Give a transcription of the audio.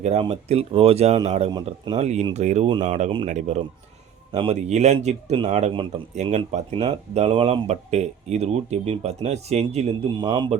கிராமத்தில் ரோஜா நாடக மன்றத்தினால் இன்று இரவு நாடகம் நடைபெறும். நமது இளஞ்சிட்டு நாடக மன்றம் எங்கன்னு பார்த்தீங்கன்னா தளவலாம்பட்டு. இது ரூட் எப்படின்னு பார்த்தீங்கன்னா செஞ்சிலேருந்து மாம்பட்டு.